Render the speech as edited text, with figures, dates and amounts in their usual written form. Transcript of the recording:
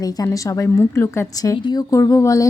এখানে সবাই মুখ লুকাচ্ছে, ভিডিও করব বলে।